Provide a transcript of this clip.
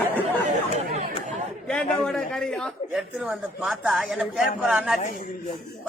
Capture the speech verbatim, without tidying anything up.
தேங்காய் வடை கறியா? எடுத்துட்டு வந்து பார்த்தா என்ன கேட்பற அண்ணாச்சி.